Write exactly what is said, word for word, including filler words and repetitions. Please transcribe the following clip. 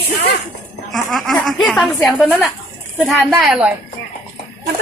อ่ะอ่ะอ่ะ พี่ฟังเสียงตัวนั้นอ่ะ คือทานได้อร่อย